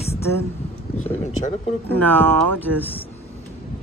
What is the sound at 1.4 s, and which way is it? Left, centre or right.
Speech, left.